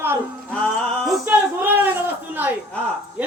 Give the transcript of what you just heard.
కుక్కలు గుర్రాలుగా వస్తున్నాయి.